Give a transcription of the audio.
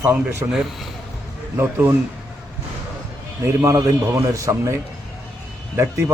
ফাউন্ডেশনের নতুন নির্মাণাধীন ভবনের সামনে দেখতেই।